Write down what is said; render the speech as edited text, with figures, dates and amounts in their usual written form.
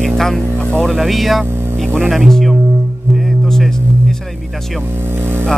Están a favor de la vida y con una misión. Entonces, esa es la invitación.